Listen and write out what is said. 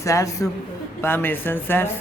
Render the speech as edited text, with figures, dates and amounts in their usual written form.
સાર સુખ પામે સંસાર.